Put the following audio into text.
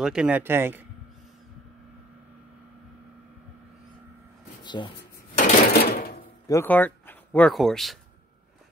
Look in that tank. So, GoKart workhorse.